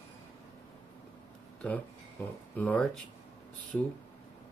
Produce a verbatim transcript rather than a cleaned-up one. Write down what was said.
Tá? Ó, norte, sul.